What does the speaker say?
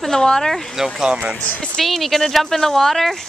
In the water? No comments. Christine, you gonna jump in the water?